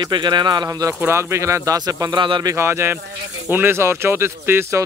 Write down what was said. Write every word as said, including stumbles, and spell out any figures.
पे करें ना, अल्हम्दुलिल्लाह खुराक भी खिलाएं, दस से पंद्रह हज़ार भी खा जाएँ, उन्नीस और चौंतीस तीस।